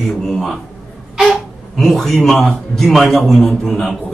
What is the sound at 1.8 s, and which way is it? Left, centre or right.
Speech, centre.